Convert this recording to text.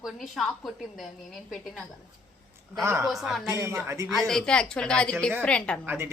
కొన్ని షాక్ కొట్టింది అని నేను పెట్టినా కదా, దానికోసం అన్నారేమో. అది వేరు. అదైతే యాక్చువల్ గా అది డిఫరెంట్ అన్నమాట. అది.